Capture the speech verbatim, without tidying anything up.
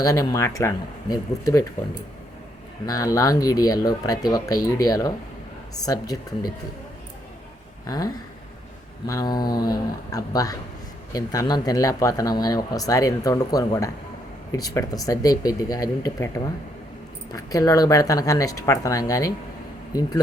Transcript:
నేను మాట్లాడను, మీరు గుర్తుపెట్టుకోండి. నా లాంగ్ వీడియోలో ప్రతి ఒక్క వీడియోలో సబ్జెక్ట్ ఉండిద్ది. మనం అబ్బా ఇంత అన్నం తినలేకపోతున్నాము అని ఒక్కోసారి ఎంత వండుకొని కూడా విడిచిపెడతాం, సర్ది అయిపోద్దిగా, అది ఉంటే పెట్టమా? పక్కిళ్ళకి పెడతాను కానీ ఇష్టపడుతున్నాం కానీ ఇంట్లో.